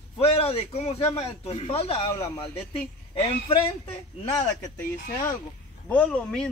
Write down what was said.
Fuera de, ¿cómo se llama? En tu espalda habla mal de ti. Enfrente, nada que te dice algo. Vos lo mismo.